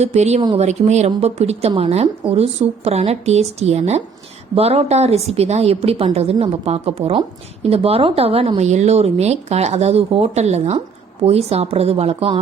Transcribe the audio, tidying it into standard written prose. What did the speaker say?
பெரியவங்க வரைக்குமே ரொம்ப பிடித்தமான ஒரு சூப்பரான டேஸ்டியான பரோட்டா ரெசிபி தான் எப்படி பண்ணுறதுன்னு நம்ம பார்க்க போகிறோம். இந்த பரோட்டாவை நம்ம எல்லோருமே அதாவது ஹோட்டலில் தான் போய் சாப்பிட்றது வழக்கம்.